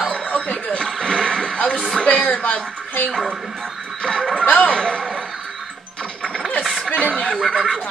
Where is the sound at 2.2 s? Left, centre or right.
Left.